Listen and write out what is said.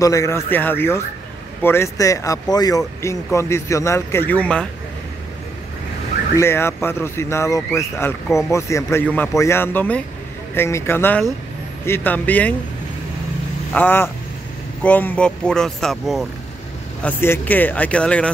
Dándole gracias a Dios por este apoyo incondicional que Yuma le ha patrocinado pues al combo, siempre Yuma apoyándome en mi canal y también a Combo Puro Sabor. Así es que hay que darle gracias.